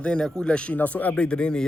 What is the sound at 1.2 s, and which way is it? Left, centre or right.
Speech, left.